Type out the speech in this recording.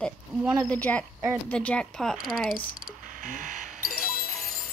One of the jackpot prize.